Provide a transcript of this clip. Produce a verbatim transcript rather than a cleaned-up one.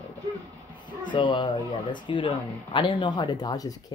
So, uh, yeah, this dude, um, I didn't know how to dodge his kick.